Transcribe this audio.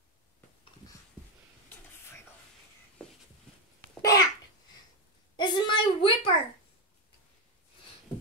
Get the frick over there. Back! This is my whipper.